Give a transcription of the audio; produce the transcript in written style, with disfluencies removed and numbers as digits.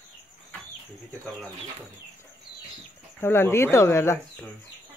Sí, que está blandito. Está blandito, ¿verdad? Pues.